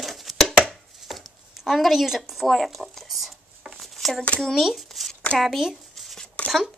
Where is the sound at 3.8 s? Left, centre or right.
Centre.